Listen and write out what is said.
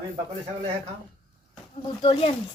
আমি বাকলি ছাগলীহে খাওঁ। বুটলি আনিছে।